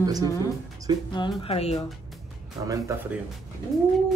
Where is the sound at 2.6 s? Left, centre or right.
Centre.